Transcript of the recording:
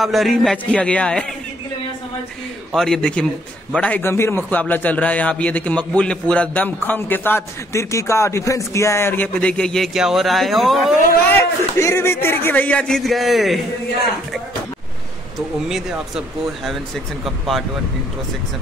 मुकाबला रीमैच किया गया है। और ये देखिए बड़ा ही गंभीर मुकाबला चल रहा है यहाँ पे। ये देखिए मकबूल ने पूरा दम खम के साथ तिर्की का डिफेंस किया है। और ये पे देखिए ये क्या हो रहा है, ओ फिर भी तिर्की भैया जीत गए। तो उम्मीद है आप सबको हेवन सेक्शन का part 1 intro section.